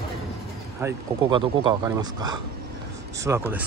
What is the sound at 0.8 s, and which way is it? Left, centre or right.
Speech, centre.